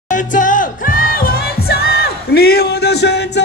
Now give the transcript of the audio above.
择，柯文哲，你我的选择。